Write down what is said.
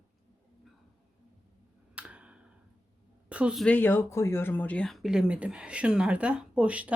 Tuz ve yağı koyuyorum oraya. Bilemedim. Şunlar da boşta.